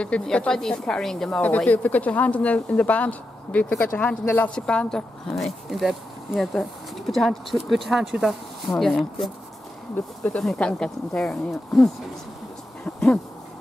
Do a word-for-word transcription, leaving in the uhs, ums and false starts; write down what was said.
Your body's carrying them away. Have you, have you got your hand in the in the band? Have you got your hand in the elastic band there? Have I? In the yeah, the, put your hand to, put your hand to that. yeah, Oh, yeah. Yeah. The bit of I can't get them there. Yeah.